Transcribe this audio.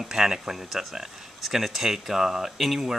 Panic when it does that. It's going to take anywhere